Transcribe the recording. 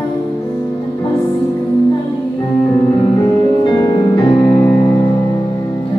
Dan pasti kembali.